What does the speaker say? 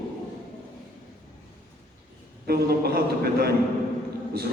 Певно, багато питань.